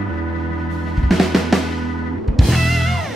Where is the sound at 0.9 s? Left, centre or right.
Centre.